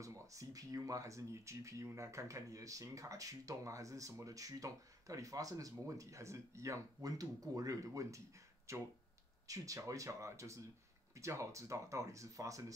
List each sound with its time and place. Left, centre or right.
0.0 s speech: right